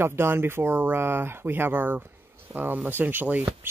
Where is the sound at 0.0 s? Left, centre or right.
Right.